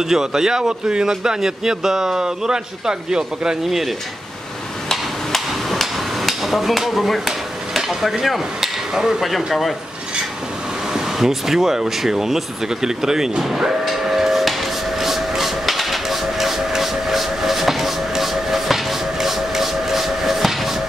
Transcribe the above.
Делает. А я вот иногда нет-нет, да, ну раньше так делал, по крайней мере. Вот одну ногу мы отогнем, вторую пойдем ковать. Не успеваю вообще, он носится как электровеник.